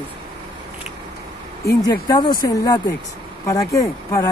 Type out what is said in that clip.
Inyectados en látex. ¿Para qué? Para